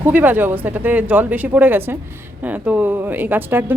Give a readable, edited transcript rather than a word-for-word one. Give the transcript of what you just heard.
খুবই বাজে অবস্থা, এটাতে জল বেশি পড়ে গেছে। হ্যাঁ, তো এই গাছটা একদম।